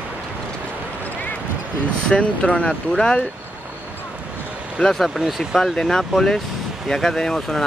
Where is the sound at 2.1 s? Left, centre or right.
Centre.